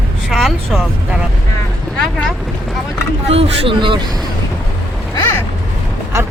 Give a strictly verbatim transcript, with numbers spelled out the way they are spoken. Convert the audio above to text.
শাল সব তারা। খুব সুন্দর। হ্যাঁ। আর।